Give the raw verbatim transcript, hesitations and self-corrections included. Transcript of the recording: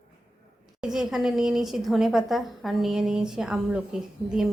এই যে এখানে নিয়ে নিয়েছি ধনে পাতা আর নিয়ে নিয়েছি আমলকি দিয়ে।